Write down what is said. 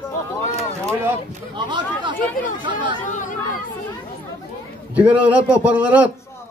Cigaraları atma, paraları at.